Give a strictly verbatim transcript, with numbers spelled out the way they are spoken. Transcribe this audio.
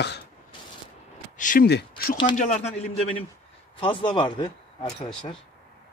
Şimdi şu kancalardan elimde benim fazla vardı arkadaşlar.